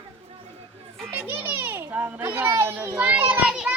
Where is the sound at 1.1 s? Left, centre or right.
Right.